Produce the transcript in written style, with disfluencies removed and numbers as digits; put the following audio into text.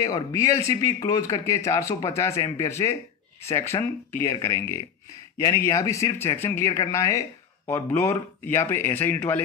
और BLCP close करके 450 ampere से सेक्शन क्लियर करेंगे। यानी कि यहाँ भी सिर्फ सेक्शन क्लियर करना है और ब्लोअर यहाँ पे ऐसा यूनिट वाले।